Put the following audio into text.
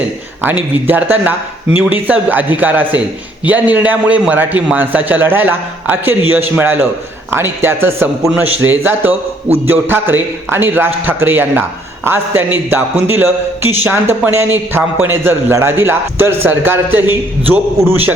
आणि विद्यार्थ्यांना निवडीचा अधिकार असेल. या निर्णयामुळे मराठी माणसाच्या लढ्याला अखेर यश मिळालं आणि त्याचं संपूर्ण श्रेय जातं उद्धव ठाकरे आणि राज ठाकरे यांना. आज त्यांनी दाखवून दिलं की शांतपणे आणि ठामपणे जर लढा दिला तर सरकारचंही झोप उडू शकते.